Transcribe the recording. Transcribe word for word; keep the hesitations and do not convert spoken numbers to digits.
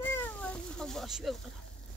خب باش ببقى.